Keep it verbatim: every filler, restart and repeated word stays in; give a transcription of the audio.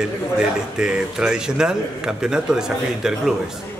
Del, del este, tradicional campeonato Desafío Interclubes.